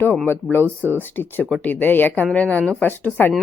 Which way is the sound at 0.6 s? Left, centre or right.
Right.